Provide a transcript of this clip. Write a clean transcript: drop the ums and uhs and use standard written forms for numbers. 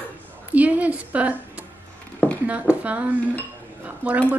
Yes, but not fun. What I'm